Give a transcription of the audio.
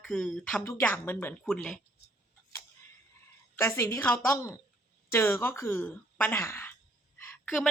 คือทำทุกอย่างเหมือนคุณเลย แต่สิ่งที่เขาต้องเจอก็คือปัญหา คือมัน